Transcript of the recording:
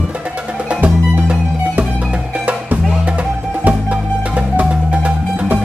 (no speech)